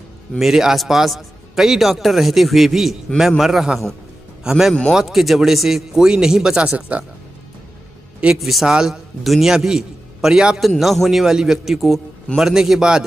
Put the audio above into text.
मेरे आसपास कई डॉक्टर रहते हुए भी मैं मर रहा हूँ। हमें मौत के जबड़े से कोई नहीं बचा सकता। एक विशाल दुनिया भी पर्याप्त न होने वाली व्यक्ति को मरने के बाद।